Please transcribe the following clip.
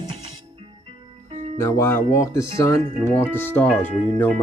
Now while I walk the sun and walk the stars, will you know my